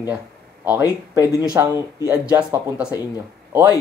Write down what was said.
Niya. Okay? Pwede nyo siyang i-adjust papunta sa inyo. Okay.